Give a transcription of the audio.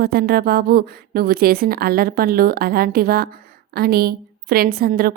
పోతాన్రా బాబు, నువ్వు చేసిన అల్లరి పనులు అలాంటివా అని ఫ్రెండ్స్ అందరూ.